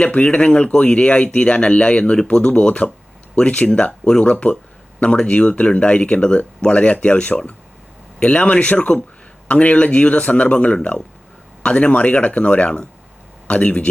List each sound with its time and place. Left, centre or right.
0.0 s speech: left